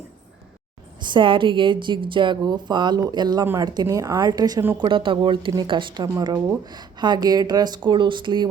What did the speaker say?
ಸ್ಯಾರಿಗೆ ಜಿಗ್ ಜಾಗು, fall ಎಲ್ಲ ಮಾಡ್ತೀನಿ. ಆಲ್ಟ್ರೇಷನು ಕೂಡ ತಗೊಳ್ತೀನಿ ಕಸ್ಟಮರವು. ಹಾಗೆ ಡ್ರೆಸ್ಗಳು ಸ್ಲೀವ್.